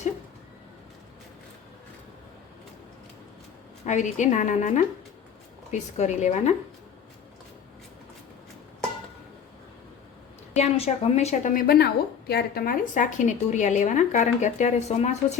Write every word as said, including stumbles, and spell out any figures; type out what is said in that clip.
આવી રીતે નાના નાના પીસ કરી લેવાના. તુરિયાનું શાક હંમેશા તમે બનાવો ત્યારે તમારે સાખીને તુરિયા લેવાના, કારણ કે અત્યારે ચોમાસું છે.